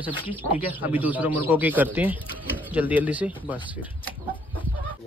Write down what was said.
सबकी, ठीक है। अभी दूसरों मुर्गों की करते हैं जल्दी जल्दी से, बस फिर।